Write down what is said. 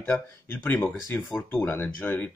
Il primo che si infortuna nel girone di